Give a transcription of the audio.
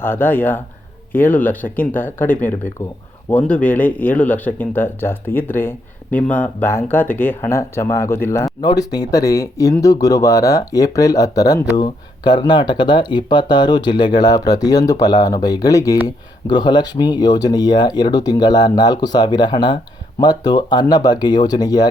ಆದಾಯ 7 ಲಕ್ಷಕ್ಕಿಂತ ಕಡಿಮೆ ಇರಬೇಕು. ಒಂದು ವೇಳೆ 7 ಲಕ್ಷಕ್ಕಿಂತ ಜಾಸ್ತಿ ಇದ್ದರೆ ನಿಮ್ಮ ಬ್ಯಾಂಕ್ ಖಾತೆಗೆ ಹಣ ಜಮಾ ಆಗೋದಿಲ್ಲ. ನೋಡಿ ಸ್ನೇಹಿತರೆ, ಇಂದು ಗುರುವಾರ ಏಪ್ರಿಲ್ 10ರಂದು ಕರ್ನಾಟಕದ 26 ಜಿಲ್ಲೆಗಳ ಪ್ರತಿಯೊಂದು ಫಲಾನುಭವಿಗಳಿಗೆ ಗೃಹಲಕ್ಷ್ಮಿ ಯೋಜನೆಯ 2 ತಿಂಗಳ 4,000 ಹಣ ಮತ್ತು ಅನ್ನಭಾಗ್ಯ ಯೋಜನೆಯ.